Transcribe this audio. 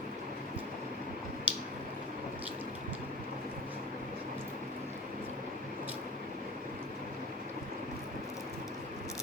(no speech)